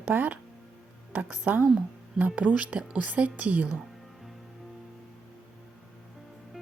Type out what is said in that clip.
Тепер так само напружте усе тіло.